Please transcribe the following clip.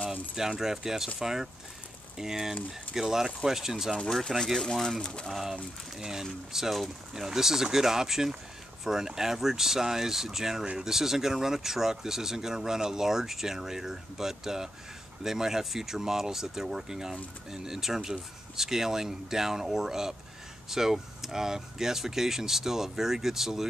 Downdraft gasifier, and get a lot of questions on where can I get one, and so you know, this is a good option for an average size generator. This isn't going to run a truck, this isn't going to run a large generator, but they might have future models that they're working on in terms of scaling down or up. So gasification is still a very good solution.